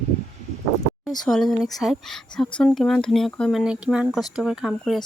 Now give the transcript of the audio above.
ছোৱালীজনীক চাওকচোন, কিমান ধুনীয়াকৈ মানে কিমান কষ্ট কৰি কাম কৰি আছে।